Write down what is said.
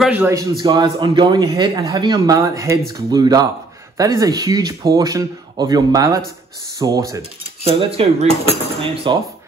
Congratulations guys on going ahead and having your mallet heads glued up. That is a huge portion of your mallet sorted. So let's go re-put the clamps off.